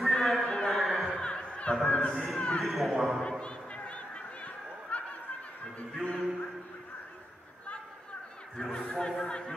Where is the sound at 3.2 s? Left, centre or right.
Centre.